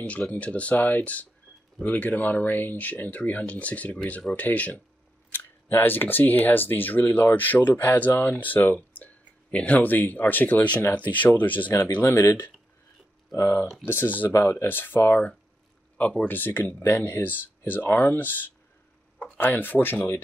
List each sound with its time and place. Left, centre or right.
0.0 s speech: centre
12.0 s speech: left
13.8 s speech: left
16.0 s speech: centre